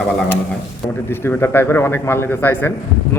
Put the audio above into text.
আবার লাগানো হয়। মোটামুটি ডিস্ট্রিবিউটার টাইপের অনেক মাল নিতে চাইছেন।